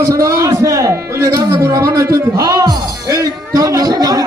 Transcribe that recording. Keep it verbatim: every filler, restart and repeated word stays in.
আছে না? আছে। ওই যে গাঁজা গোড়া বানাইছে। হ্যাঁ। এই গাঁজা।